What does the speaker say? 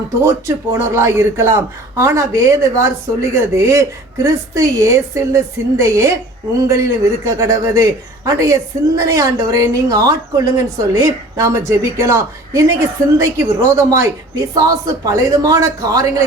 தோற்று போனவர்களாக இருக்கலாம். ஆனால் வேதவார் சொல்லுகிறது, கிறிஸ்து இயேசுவின் சிந்தையே உங்களிலும் இருக்க கடவது. அன்றைய சிந்தனை ஆண்டவரே நீங்க ஆட்கொள்ளுங்கன்னு சொல்லி நாம ஜெபிக்கலாம். இன்னைக்கு சிந்தைக்கு விரோதமாய் பிசாசு பலவிதமான காரியங்களை